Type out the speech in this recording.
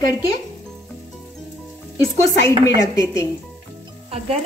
करके इसको साइड में रख देते हैं। अगर